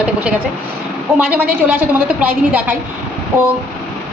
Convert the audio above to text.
বসে গেছে। ও মাঝে মাঝে চলে আসে, তোমাদের তো প্রায় দিনই দেখাই। ও।